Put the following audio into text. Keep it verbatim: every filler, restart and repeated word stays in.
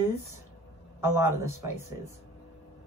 A lot of the spices.